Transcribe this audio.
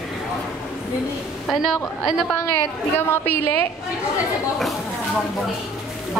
Ano pangit? Di ka makapili?